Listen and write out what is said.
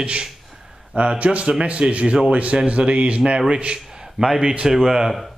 Just a message is all he sends, that he is now rich, maybe to